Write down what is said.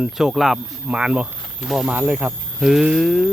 โชคลาภหมานบ่ บ่หมานเลยครับ เฮ้